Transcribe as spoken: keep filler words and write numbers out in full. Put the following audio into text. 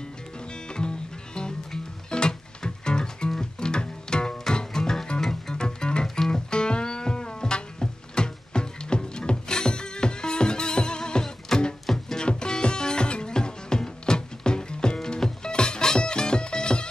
(no speech)